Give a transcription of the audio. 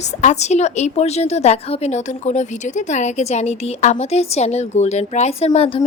আজ ছিল এই পর্যন্ত, দেখা হবে নতুন কোনো ভিডিওতে। তার আগে জানিয়ে দিই, আমাদের চ্যানেল গোল্ডেন প্রাইসের মাধ্যমে।